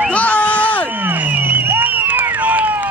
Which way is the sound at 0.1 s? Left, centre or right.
Left.